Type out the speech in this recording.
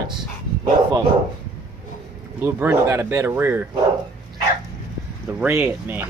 Both of them. Blue Brindle got a better rear. The red, man,